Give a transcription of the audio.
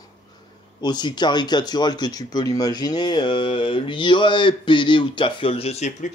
Aussi caricatural que tu peux l'imaginer, lui dit ouais, PD ou tafiole, je sais plus.